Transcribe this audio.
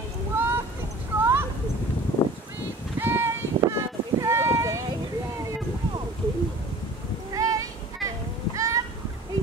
Walk and trot between A and K, medium walk. K, X, M.